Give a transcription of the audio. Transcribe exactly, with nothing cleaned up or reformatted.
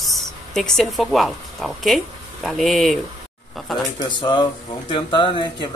Tem que ser no fogo alto, tá ok? Valeu! Pode falar. E aí, pessoal, vamos tentar, né, quebrar.